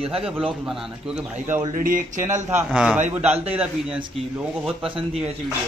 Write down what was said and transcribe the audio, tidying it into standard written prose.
ये था कि व्लॉग्स बनाना, क्योंकि भाई का ऑलरेडी एक चैनल था। हाँ। तो भाई वो डालता ही था पीजन्स की, लोगों को बहुत पसंद थी वैसी वीडियो।